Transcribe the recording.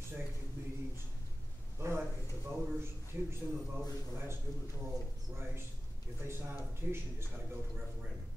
Executive meetings, but if the voters, 10% of the voters in the last gubernatorial race, if they sign a petition, it's got to go to referendum.